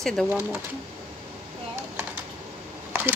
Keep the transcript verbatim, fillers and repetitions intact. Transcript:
Say the one more.